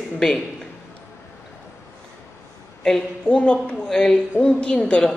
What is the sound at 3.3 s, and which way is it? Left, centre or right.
A woman's voice, left.